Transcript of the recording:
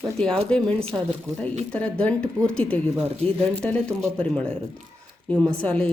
ಮತ್ತು ಯಾವುದೇ ಮೆಣಸಾದರೂ ಕೂಡ ಈ ಥರ ದಂಟು ಪೂರ್ತಿ ತೆಗಿಬಾರ್ದು. ಈ ದಂಟಲ್ಲೇ ತುಂಬ ಪರಿಮಳ ಇರುತ್ತೆ. ನೀವು ಮಸಾಲೆ.